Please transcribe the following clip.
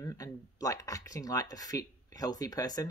and like acting like the fit, healthy person.